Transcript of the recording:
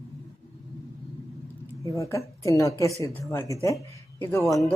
ಇವಾಗ ತಿನ್ನೋಕ್ಕೆ ಸಿದ್ಧವಾಗಿದೆ. ಇದು ಒಂದು.